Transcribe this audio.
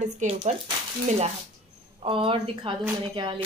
इसके ऊपर मिला है। और दिखा दूँ मैंने क्या लिया।